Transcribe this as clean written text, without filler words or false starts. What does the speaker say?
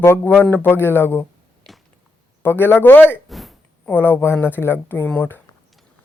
ભગવાનને પગે લાગો, પગે લાગો. ઓય, ઓલા પાસે નથી લાગતું ઈ મોઠ.